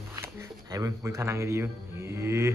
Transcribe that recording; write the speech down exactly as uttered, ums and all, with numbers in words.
ให้มึงมึงทานังดีๆมึงอี